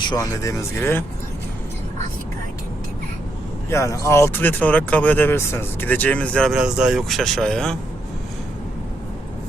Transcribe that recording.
Şu an dediğimiz gibi. Yani 6 litre olarak kabul edebilirsiniz. Gideceğimiz yer biraz daha yokuş aşağıya.